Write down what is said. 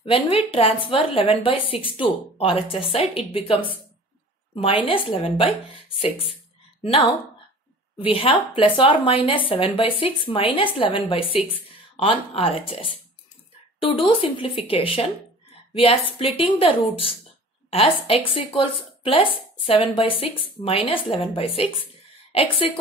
When we transfer 11 by 6 to RHS side, it becomes minus 11 by 6. Now we have plus or minus 7 by 6 minus 11 by 6 on RHS. To do simplification, we are splitting the roots as x equals plus 7 by 6 minus 11 by 6, x